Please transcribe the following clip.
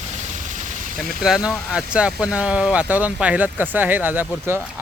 तर मित्रांनो, आजचं आपण वातावरण पाहिलं कसं आहे राजापूरचं.